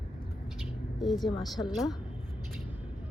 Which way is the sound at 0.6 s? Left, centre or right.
Centre.